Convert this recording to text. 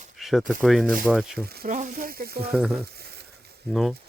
Ще такої не бачив. Правда, яка класна. Ну.